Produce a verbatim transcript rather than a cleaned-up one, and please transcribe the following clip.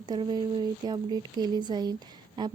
तर वेळोवेळी ते अपडेट केले जाईल. ॲप.